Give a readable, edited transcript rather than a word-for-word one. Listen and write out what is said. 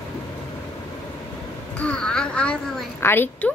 আর একটু।